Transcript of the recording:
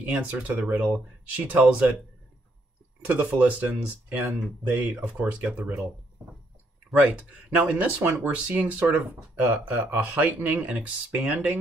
Answer to the riddle. She tells it to the Philistines, and they, of course, get the riddle right. Now, in this one, we're seeing sort of a heightening and expanding.